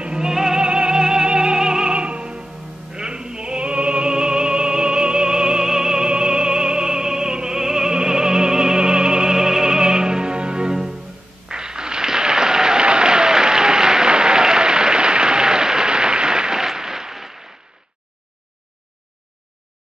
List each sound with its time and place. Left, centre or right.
0.0 s music: right
11.4 s applause: centre